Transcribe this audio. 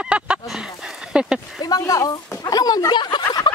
May mangga, oh. Anong mangga?